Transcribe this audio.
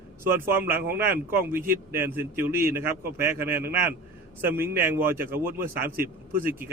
ส่วนฟอร์มหลังของด้านก้องพิชิตแดนเซนจูรี่นะครับก็แพ้คะแนนทางด้านสมิงแดงวอจักรวุฒิเมื่อ 30 พฤศจิก